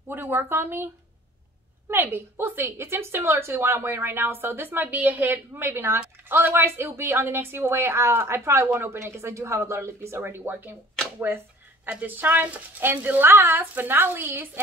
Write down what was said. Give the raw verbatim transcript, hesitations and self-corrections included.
Would it work on me? Maybe. We'll see. It seems similar to the one I'm wearing right now, so this might be a hit, maybe not. Otherwise, it will be on the next giveaway. Uh, I probably won't open it because I do have a lot of lippies already working with at this time. And the last but not least,